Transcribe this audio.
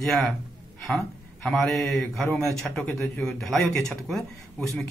जी हाँ, हमारे घरों में छतों की जो ढलाई होती है छत को, उसमें।